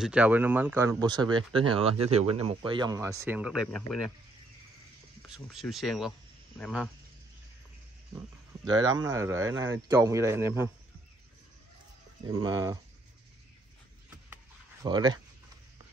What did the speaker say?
Xin chào bên em mến kênh Bonsai đến hiện là giới thiệu với anh em một cái dòng sen rất đẹp nha quý anh em, siêu sen luôn anh em ha. Rễ đắm nó rễ nó chôn như đây anh em ha. Em vỡ đây.